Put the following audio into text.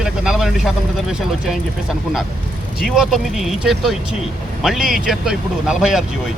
42% రిజర్వేషన్లు వచ్చాయని చెప్పేసి అనుకున్నారు. జీవో 9 ఈ చేత్తో ఇచ్చి మళ్ళీ ఈ చేత్తో ఇప్పుడు 46 జీవో.